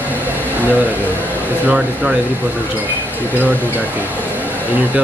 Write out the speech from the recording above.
Never again. It's not every person's job. You cannot do that thing. In